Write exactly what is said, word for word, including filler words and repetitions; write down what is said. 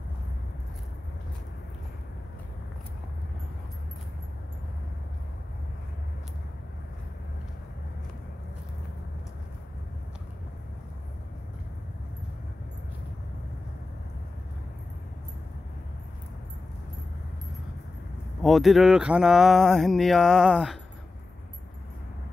어디를 가나 했니야.